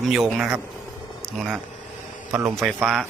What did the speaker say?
โยงนะครับ นู่นนะ พัดลมไฟฟ้า